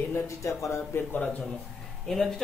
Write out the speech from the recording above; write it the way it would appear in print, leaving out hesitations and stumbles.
এনার্জিটা বের করার জন্য। এনার্জিটা।